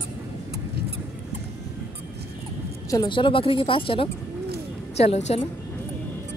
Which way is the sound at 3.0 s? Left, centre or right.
Left.